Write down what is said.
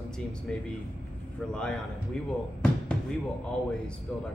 Some teams maybe rely on it. We will always build our